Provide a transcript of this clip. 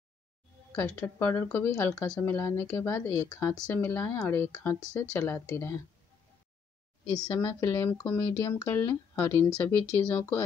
Custard powder को भी हल्का सा मिलाने के बाद एक हाथ से मिलाएं और एक हाथ से चलाती रहें। इस समय फ्लेम को मीडियम कर लें और इन सभी चीज़ों को।